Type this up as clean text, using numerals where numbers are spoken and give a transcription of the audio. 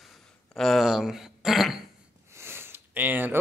And